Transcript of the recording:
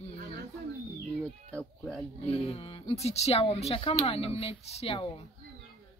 Bi wɔ Takoradi. Nti kyia wɔn, hwɛ camera no mu na kyia wɔn.